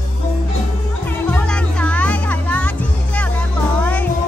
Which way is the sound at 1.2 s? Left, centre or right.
Centre.